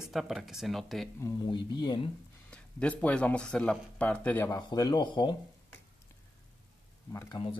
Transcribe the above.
Esta para que se note muy bien. Después vamos a hacer la parte de abajo del ojo. Marcamos.